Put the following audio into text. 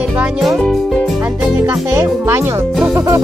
El baño, antes del café, un baño.